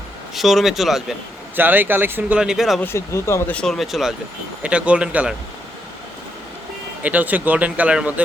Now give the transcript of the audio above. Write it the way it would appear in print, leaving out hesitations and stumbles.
শোরুমে চলে আসবেন। যারা এই কালেকশনগুলো নেবেন অবশ্যই দ্রুত আমাদের শোরুমে চলে আসবেন। এটা গোল্ডেন কালার, এটা হচ্ছে গোল্ডেন কালারের মধ্যে।